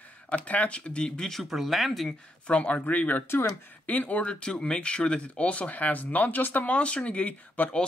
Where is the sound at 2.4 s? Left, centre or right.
Left.